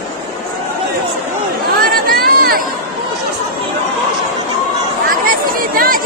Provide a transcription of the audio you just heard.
Bora, Dai! Agressividade!